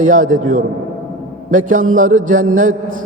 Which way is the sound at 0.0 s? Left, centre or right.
Right.